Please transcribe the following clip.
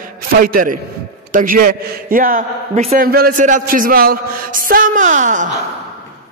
fightery. Takže já bych sem velice rád přizval Sama!